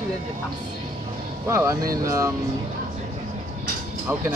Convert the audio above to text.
Than with us? Well, I mean, how can